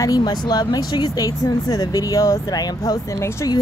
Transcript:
Much love. Make sure you stay tuned to the videos that I am posting. Make sure you